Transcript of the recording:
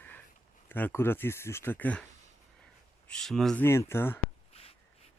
Ta akurat jest już taka przymarznięta.